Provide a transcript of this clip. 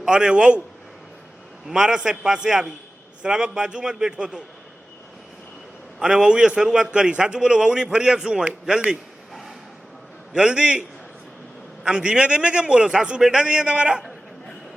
અને વહુ મારા સાહેબ પાસે આવી, શ્રાવક બાજુમાં જ બેઠો હતો અને વહુએ શરૂઆત કરી. સાચું બોલો, વહુની ફરિયાદ શું હોય? જલ્દી જલ્દી, આમ ધીમે ધીમે કેમ બોલો? સાસુ બેઠા નહીં તમારા?